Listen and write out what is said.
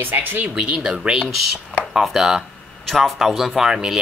It's actually within the range of the 12,400